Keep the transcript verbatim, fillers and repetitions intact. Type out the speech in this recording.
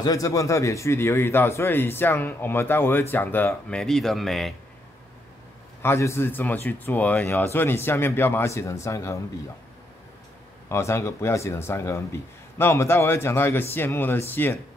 所以这部分特别去留意到。所以像我们待会会讲的美丽的美，它就是这么去做而已哦。所以你下面不要把它写成三个横笔哦，哦，三个不要写成三个横笔。那我们待会会讲到一个羡慕的羡。